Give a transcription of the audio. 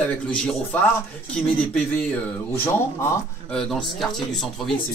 Avec le gyrophare qui met des PV aux gens, hein, dans le quartier du centre-ville, c'est